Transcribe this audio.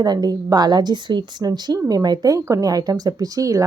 లేదండి, బాలాజీ స్వీట్స్ నుంచి మేమైతే కొన్ని ఐటమ్స్ తెప్పించి ఇలా.